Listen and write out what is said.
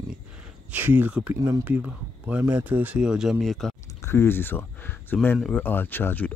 Three little pickney them people. Boy, may I tell you, say, yo, Jamaica crazy so. The men were all charged with